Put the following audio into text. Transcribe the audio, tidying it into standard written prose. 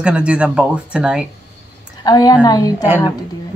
Going to do them both tonight. Oh yeah, no, you don't have to do it.